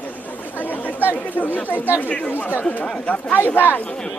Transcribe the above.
Ale te tarki, drugi, te tarki, drugi, tarki. Hai, vai!